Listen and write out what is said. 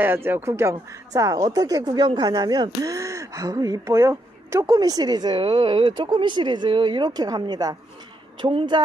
가야죠. 구경. 자, 어떻게 구경 가냐면, 아우, 이뻐요. 쪼꼬미 시리즈, 쪼꼬미 시리즈 이렇게 갑니다. 종자.